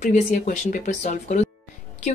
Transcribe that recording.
Previous year question paper solve करो।